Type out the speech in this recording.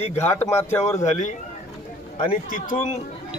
ती घाटमाथ्यावर झाली आणि तिथून.